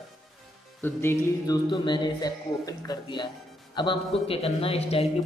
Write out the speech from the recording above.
तो देख लीजिए दोस्तों, मैंने इस ऐप को ओपन कर दिया है। अब आपको क्या करना है, स्टाइल के।